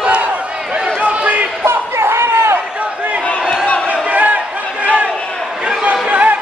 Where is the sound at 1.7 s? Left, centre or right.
Right.